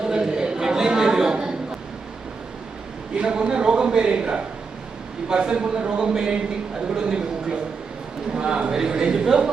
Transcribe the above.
Headline చదివాం. ఈయనకున్న రోగం పేరేంట్రా? ఈ పర్సన్ ఉన్న రోగం పేరేంటి? అది కూడా ఉంది మీ బుక్లో. Very good. ఏం చెప్పావు?